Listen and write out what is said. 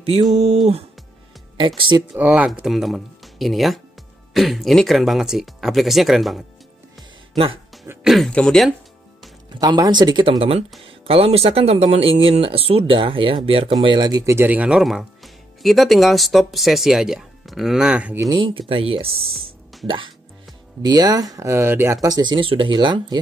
View ExitLag teman-teman. Ini ya. Ini keren banget sih, aplikasinya keren banget. Nah, kemudian tambahan sedikit teman-teman. Kalau misalkan teman-teman ingin sudah ya, biar kembali lagi ke jaringan normal, kita tinggal stop sesi aja. Nah, gini kita yes. Dah. Dia di atas di sini sudah hilang ya.